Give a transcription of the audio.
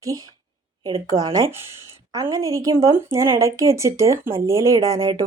എടുക്കുവാണ്. അങ്ങനെ ഇരിക്കുമ്പം ഞാൻ ഇടയ്ക്ക് വെച്ചിട്ട് മല്ലിയില ഇടാനായിട്ട്.